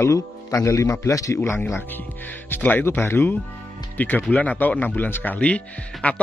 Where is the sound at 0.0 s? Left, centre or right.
Left.